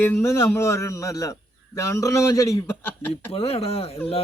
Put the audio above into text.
ഇന്ന് നമ്മൾ ഒരെണ്ണല്ല, രണ്ടെണ്ണം വെച്ചടിക്കും. ഇപ്പോഴാടാ.